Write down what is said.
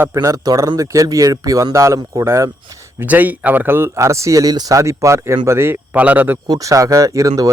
தரப்பினர் தொடர்ந்து கேள்வி எழுப்பி வந்தாலும் கூட விஜய் அவர்கள் அரசியலில் சாதிப்பார் என்பதே பலரது கூற்றாக இருந்து.